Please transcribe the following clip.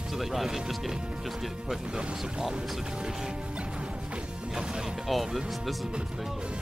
So that he doesn't just get put into some awful situation. Oh, this is what it's big.